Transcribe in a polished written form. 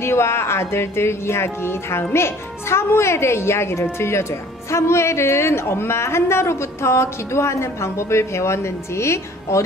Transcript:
엘리와 아들들 이야기 다음에 사무엘의 이야기를 들려줘요. 사무엘은 엄마 한나로부터 기도하는 방법을 배웠는지.